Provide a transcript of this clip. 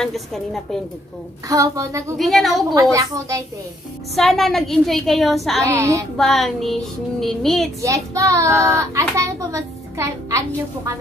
Kasi kanina pa yung gutom. Opo, nagugutom Hindi niya naubos. po kasi ako, guys, eh. Sana nag-enjoy kayo sa aming mukbang ni Mitz. Yes po. Sana po mas subscribe ano niyo po kami.